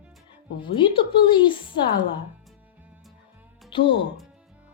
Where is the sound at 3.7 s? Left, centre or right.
Left.